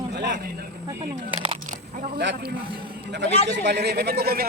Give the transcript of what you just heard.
Wala. Lahat. Nakabidyo si Valerie. May magko-comment.